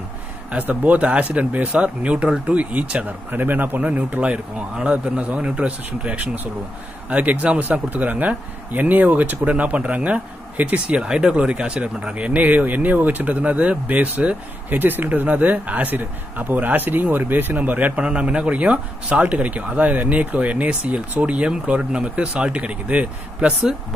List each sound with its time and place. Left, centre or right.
0.5 s a man's voice: right
3.3 s speech: right
11.0 s a man's voice: centre